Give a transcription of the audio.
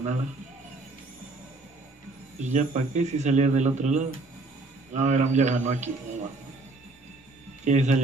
Nada. Pues ya pa' qué si salía del otro lado. No, Gram ya ganó aquí. No mames. ¿Qué salió?